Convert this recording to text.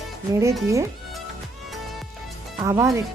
নেড়ে দিয়ে আবার।